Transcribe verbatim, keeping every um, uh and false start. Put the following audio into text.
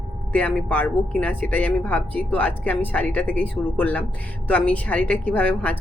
আমি পারবো কি না সেটাই আমি ভাবছি। তো আজকে আমি শাড়িটা থেকেই শুরু করলাম। তো আমি শাড়িটা কীভাবে ভাঁজ